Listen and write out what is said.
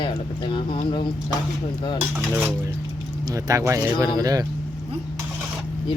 แล้ว แล้วก็จั่งเอาหอมลง ตักให้เพิ่นก่อน โดย เออ ตักไว้ให้เพิ่นก่อนเด้อ อี